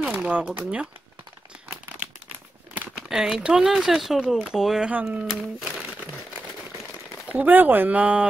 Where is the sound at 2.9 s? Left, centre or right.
Centre.